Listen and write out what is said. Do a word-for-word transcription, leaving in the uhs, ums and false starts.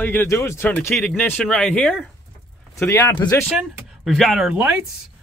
All you're gonna do is turn the key to ignition right here to the on position. We've got our lights.